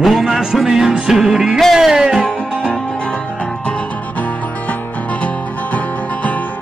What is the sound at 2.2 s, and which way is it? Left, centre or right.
Music, left.